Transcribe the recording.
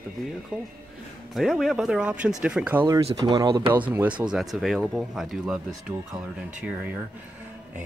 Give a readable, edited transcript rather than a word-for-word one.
The vehicle. Yeah, we have other options, different colors. If you want all the bells and whistles, that's available. I do love this dual colored interior.